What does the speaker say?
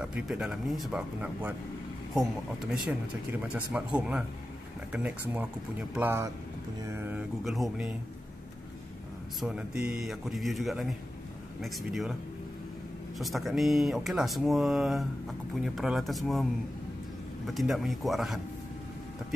Prepaid dalam ni sebab aku nak buat home automation, macam kira macam smart home lah. Nak connect semua aku punya plug, aku punya Google Home ni. So nanti aku review jugalah ni, next video lah. So setakat ni okey lah, semua aku punya peralatan semua bertindak mengikut arahan. Tapi